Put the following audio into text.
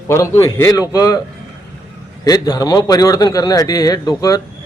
परंतु हे लोक हे धर्म परिवर्तन करण्यासाठी हे डोकं.